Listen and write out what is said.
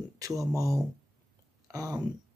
To a mall.